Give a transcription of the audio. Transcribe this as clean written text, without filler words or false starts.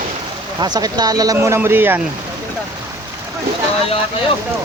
Masakit na lalamunan mo diyan. Kaya kayo.